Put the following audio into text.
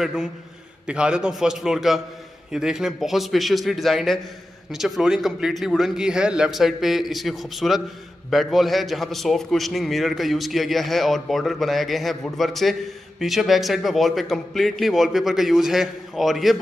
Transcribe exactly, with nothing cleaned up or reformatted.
Bedroom दिखा देता हूँ फर्स्ट फ्लोर का। ये देख लें, बहुत स्पेशियसली डिज़ाइंड है। नीचे flooring completely wooden की है। लेफ्ट साइड पे इसकी खूबसूरत बेड वॉल है जहाँ पे soft cushioning mirror का यूज़ किया गया है और बॉर्डर बनाया गया है वुड वर्क से। पीछे बैक साइड पे वॉल पे कम्प्लीटली वॉलपेपर का यूज़ है और ये।